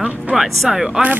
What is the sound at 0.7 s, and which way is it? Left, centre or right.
Speech, centre.